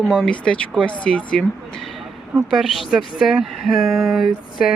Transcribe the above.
Містечку Ассізі. Ну, перш за все, це